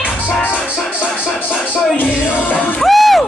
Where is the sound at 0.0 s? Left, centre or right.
Left.